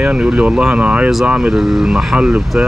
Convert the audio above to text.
يقول لي والله أنا عايز اعمل المحل بتاعي.